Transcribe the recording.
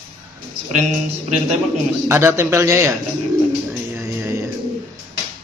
Sprint tembak nih, Mas. Ada tempelnya ya? Iya.